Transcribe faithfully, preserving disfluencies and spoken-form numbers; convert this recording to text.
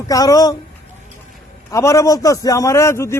কারো আবারও বলতেছি, আমারে যদি।